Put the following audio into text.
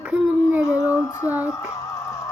Bakalım neler olacak.